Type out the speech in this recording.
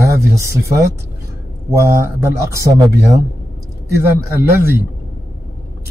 هذه الصفات بل أقسم بها. إذن الذي